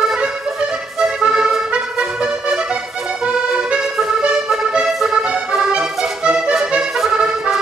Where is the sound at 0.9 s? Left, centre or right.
Centre.